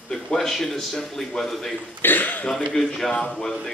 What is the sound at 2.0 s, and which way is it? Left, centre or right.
Speech, left.